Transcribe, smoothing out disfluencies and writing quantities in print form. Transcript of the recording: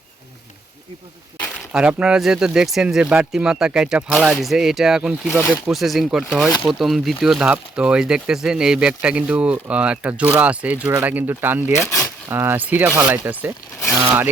আর আপনারা যেহেতু দেখছেন যে বাড়তি মাথা কাইটা ফালা দিছে, এটা এখন কিভাবে প্রসেসিং করতে হয় প্রথম দ্বিতীয় ধাপ। তো এই দেখতেছেন এই ব্যাগটা কিন্তু একটা জোড়া আছে, এই জোড়াটা কিন্তু টান দিয়ে ছিঁড়া ফালাইতেছে। আর।